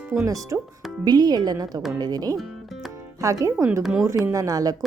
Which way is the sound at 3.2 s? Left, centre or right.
Right.